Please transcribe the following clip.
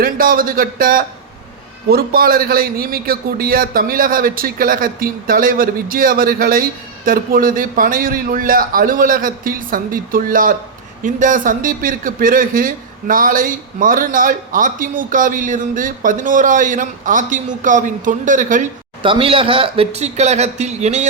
இரண்டாவது கட்ட பொறுப்பாளர்களை நியமிக்கக்கூடிய தமிழக வெற்றிக் கழகத்தின் தலைவர் விஜய் அவர்களை தற்பொழுது பனையூரில் உள்ள அலுவலகத்தில் சந்தித்துள்ளார். இந்த சந்திப்பிற்கு பிறகு நாளை மறுநாள் அதிமுகவிலிருந்து 11,000 அதிமுகவின் தொண்டர்கள் தமிழக வெற்றிக் கழகத்தில் இணைய.